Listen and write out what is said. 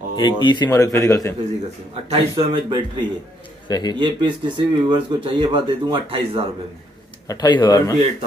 एक ई सिम और एक physical SIM. Physical SIM. 2800 mAh battery है। सही। ये पीस किसी भी व्यूअर्स को चाहिए बात दे दूंगा 28,000 रुपए में। 28,000 में।